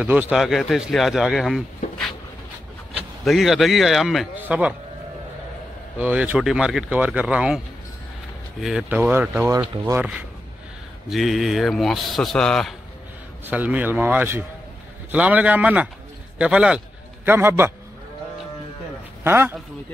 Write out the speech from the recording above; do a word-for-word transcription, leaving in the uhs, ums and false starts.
दोस्त आ गए थे इसलिए आज आ गए हम। दगीगा दगीगा याम में सबर। तो ये छोटी मार्केट कवर कर रहा हूँ। ये tower tower tower जी, ये मुअस्ससा सलमी अलमवाशी। सलाम अलैकुम अम्मना, कैफ़ हाल? कम हब्बा? हाँ।